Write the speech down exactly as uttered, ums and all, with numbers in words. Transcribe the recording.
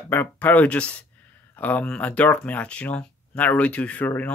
Probably just um, a dark match, you know. Not really too sure, you know.